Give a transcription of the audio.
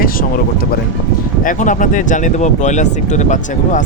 সংগ্রহ করতে পারেন। এখন আপনাদের জানিয়ে দেবো ব্রয়লার সেক্টরের বাচ্চাগুলো।